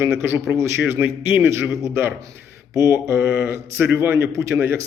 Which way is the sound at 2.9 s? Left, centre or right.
Right.